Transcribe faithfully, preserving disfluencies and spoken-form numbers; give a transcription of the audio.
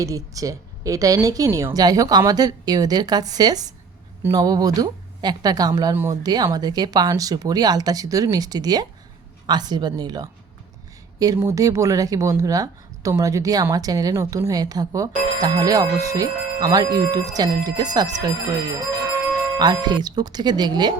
দিচ্ছে, এটাই নাকি নিয়ম। যাই হোক, আমাদের এদের কাজ শেষ। নববধূ একটা গামলার মধ্যে আমাদেরকে পান সুপুরি, আলতা সিঁদুর, মিষ্টি দিয়ে আশীর্বাদ নিল। এর মধ্যেই বলে রাখি বন্ধুরা, তোমরা যদি আমার চ্যানেলে নতুন হয়ে থাকো তাহলে অবশ্যই আমার ইউটিউব চ্যানেলটিকে সাবস্ক্রাইব করে দিও, আর ফেসবুক থেকে দেখলে।